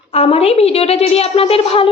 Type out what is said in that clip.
আমার এই ভিডিওটা যদি আপনাদের ভালো